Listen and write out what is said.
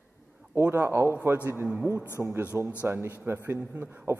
Oder auch, weil sie den Mut zum Gesundsein nicht mehr finden,